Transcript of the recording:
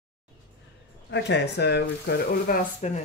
Okay, so we've got all of our spinach.